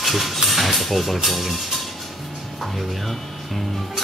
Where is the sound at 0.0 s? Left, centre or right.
Centre.